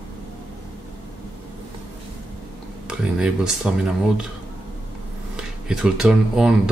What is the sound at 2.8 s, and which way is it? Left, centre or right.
Speech, centre.